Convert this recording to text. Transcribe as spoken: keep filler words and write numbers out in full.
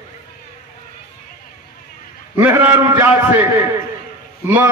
मेहरारू जात से।